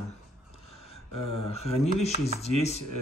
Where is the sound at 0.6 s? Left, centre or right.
Centre.